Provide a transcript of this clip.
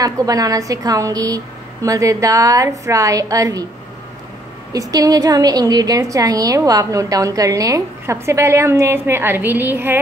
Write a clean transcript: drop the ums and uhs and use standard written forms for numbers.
आपको बनाना सिखाऊंगी मज़ेदार फ्राई अरवी। इसके लिए जो हमें इंग्रेडिएंट्स चाहिए वो आप नोट डाउन कर लें। सबसे पहले हमने इसमें अरवी ली है।